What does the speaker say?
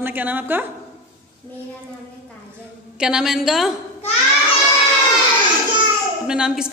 क्या नाम है आपका? मेरा नाम है काजल। क्या नाम है इनका? काजल। अपने नाम की।